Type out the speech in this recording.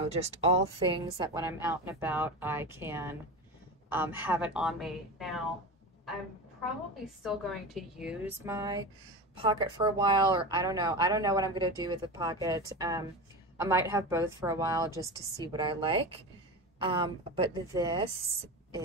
Just all things that when I'm out and about, I can have it on me. Now, I'm probably still going to use my Pockit for a while, or I don't know. I don't know what I'm going to do with the Pockit. I might have both for a while just to see what I like. But this